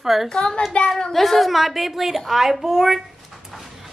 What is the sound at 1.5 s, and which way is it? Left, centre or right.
A woman's voice, centre.